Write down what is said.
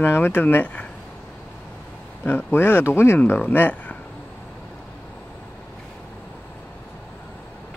眺めてるね。親がどこにいるんだろうね。